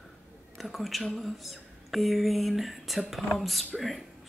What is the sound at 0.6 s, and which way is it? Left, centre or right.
Music, centre.